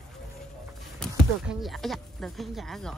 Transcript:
Được khán giả gọi.